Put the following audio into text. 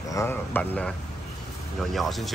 Đó, bánh nhỏ nhỏ xinh xinh.